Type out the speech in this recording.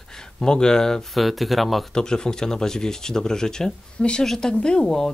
Mogę w tych ramach dobrze funkcjonować, wieść dobre życie? Myślę, że tak było.